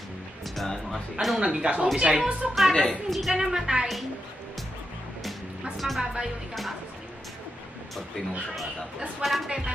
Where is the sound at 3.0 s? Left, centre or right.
Centre.